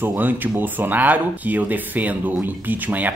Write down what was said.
Sou anti-Bolsonaro, que eu defendo o impeachment e a